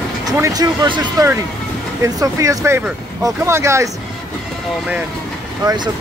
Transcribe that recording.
22 versus 30 in Sophia's favor. Oh, come on, guys. Oh, man. All right, so.